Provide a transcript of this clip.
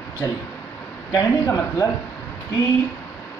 चलिए, कहने का मतलब कि।